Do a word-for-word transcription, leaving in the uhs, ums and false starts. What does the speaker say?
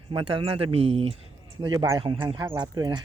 มันจะน่าจะมีนโยบายของทางภาครัฐด้วยนะ